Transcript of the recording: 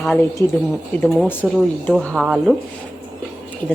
ಹಾಲೈತಿ. ಇದು ಮೊಸರು, ಇದು ಹಾಲು. ಇದು.